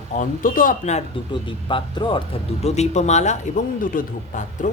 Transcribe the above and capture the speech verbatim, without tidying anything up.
অন্তত আপনার দুটো দীপপাত্র, অর্থাৎ দুটো দীপমালা এবং দুটো ধূপপাত্র।